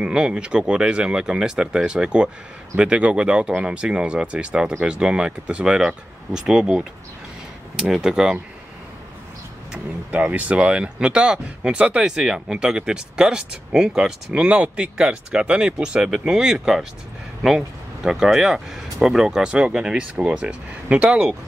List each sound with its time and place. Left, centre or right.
0.0 s speech: centre
10.1 s speech: right
14.4 s speech: right